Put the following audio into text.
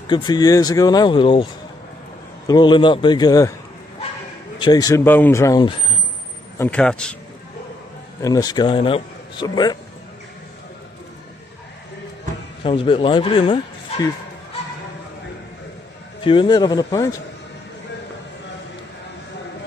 Good few years ago now. They're all in that big chasing bones round and cats in the sky now somewhere. Sounds a bit lively in there. Few in there having a pint.